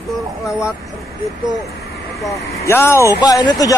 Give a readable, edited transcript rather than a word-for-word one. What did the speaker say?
Lewat itu apa? Jauh, Pak, ini tuh.